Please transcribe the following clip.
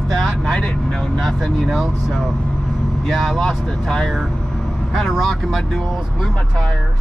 That, and I didn't know nothing, you know. So yeah, I lost a tire, had a rock in my duals, blew my tire.